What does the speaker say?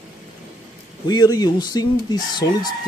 We are using the solid